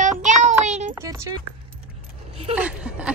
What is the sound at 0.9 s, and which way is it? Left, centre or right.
Speech, centre.